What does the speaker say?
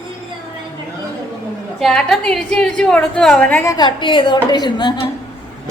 ചേട്ടൻ തിരിച്ചു തിരിച്ചു കൊടുത്തു, അവനൊക്കെ കട്ട് ചെയ്തോണ്ടിരുന്ന്.